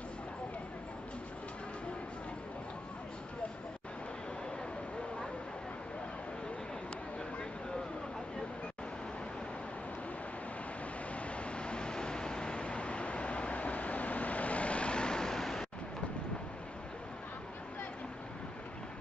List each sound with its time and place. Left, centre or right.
11.1 s vehicle: left; by 15.6 s centre